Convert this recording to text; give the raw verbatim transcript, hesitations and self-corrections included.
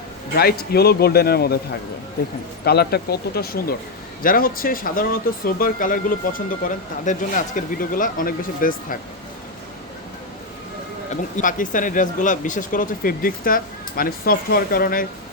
Bright yellow গোল্ডেনের মধ্যে থাকবে। দেখুন কালারটা কতটা সুন্দর। যারা হচ্ছে সাধারণত সোবার কালারগুলো পছন্দ করেন, তাদের জন্য আজকের ভিডিওগুলো অনেক বেশি বেস্ট থাকবে। এবং পাকিস্তানি ড্রেসগুলো বিশেষ করে হচ্ছে ফেব্রিক্সটা মানে সফট হওয়ার কারণে।